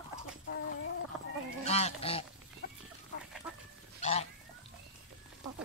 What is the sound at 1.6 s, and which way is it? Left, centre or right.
Goose, centre.